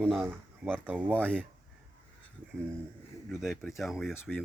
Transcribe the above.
Вона варта уваги, людей притягує своїм.